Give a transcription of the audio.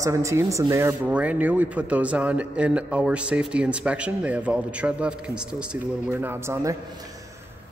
17s, and they are brand new. We put those on in our safety inspection. They have all the tread left, can still see the little wear knobs on there.